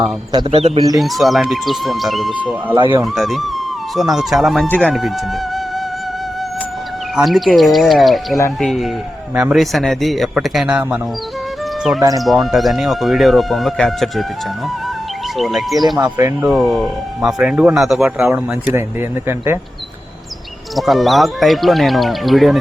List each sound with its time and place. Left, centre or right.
0.0 s speech: right
0.9 s speech: centre
2.7 s speech: centre
3.0 s speech: centre
7.2 s speech: centre
11.9 s speech: centre
12.2 s speech: centre
15.4 s speech: centre
16.0 s speech: centre
20.7 s speech: centre